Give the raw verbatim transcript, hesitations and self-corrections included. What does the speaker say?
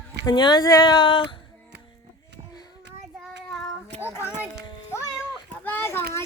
안녕하세요. 어, 강아지. 어, 봐봐, 강아지.